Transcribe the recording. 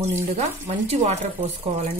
నిండుగా మంచి వాటర్ పోసుకోవాలండి.